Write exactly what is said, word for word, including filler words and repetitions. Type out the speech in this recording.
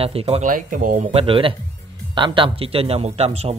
Thì các bác lấy cái bộ một mét rưỡi này tám trăm, chỉ trên nhau một trăm so.